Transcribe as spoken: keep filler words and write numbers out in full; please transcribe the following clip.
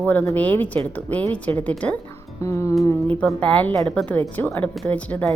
ഒന്ന് വേവിച്ചെടുത്തു. വേവിച്ചെടുത്തിട്ട് ഇപ്പം പാനിൽ അടുപ്പത്ത് വെച്ചു. അടുപ്പത്ത് വെച്ചിട്ട്.